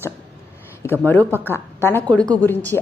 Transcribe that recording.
ఇక మరోపక్క తన కొడుకు గురించి